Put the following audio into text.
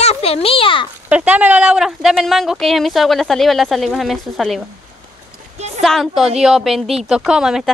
Semilla. Préstamelo, Laura. Dame el mango que ya me hizo agua la saliva se me hizo saliva. Santo Dios bendito, cómo me está.